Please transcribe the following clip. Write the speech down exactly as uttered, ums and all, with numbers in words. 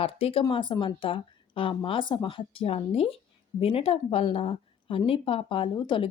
కార్తీక మాసమంతా ఆ మాస మహత్యాన్ని వినటం వలన అన్ని పాపాలు తొలగి.